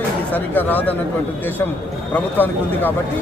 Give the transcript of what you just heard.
ఇది సరిగ్గా రాదన్నటువంటి ఉద్దేశం ప్రభుత్వానికి ఉంది కాబట్టి.